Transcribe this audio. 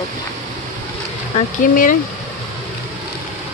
Aquí miren.